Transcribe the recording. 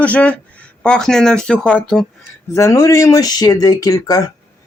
Вже пахне на всю хату. Занурюємо ще декілька.